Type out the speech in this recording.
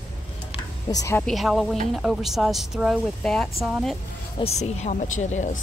This Happy Halloween oversized throw with bats on it. Let's see how much it is.